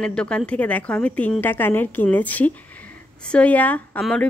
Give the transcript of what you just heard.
দোকান থেকে দেখো আমি 3টা কানের কিনেছি। সো ইয়া, আমার ওই